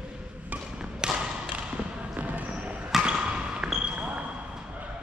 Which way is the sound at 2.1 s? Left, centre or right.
Right.